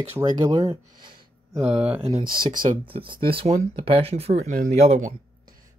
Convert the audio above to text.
Regular, and then 6 of this one, the passion fruit, and then the other one.